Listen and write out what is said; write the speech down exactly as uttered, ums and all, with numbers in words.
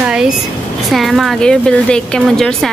Guys Sam आ गई और bill देख के मुझे और सैम।